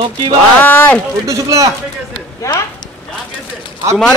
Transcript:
Bye. Guddu Shukla. तुम्हारे।